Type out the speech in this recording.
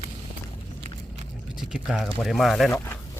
พฤศจิกาก็บ่ได้มาแล้วเนาะ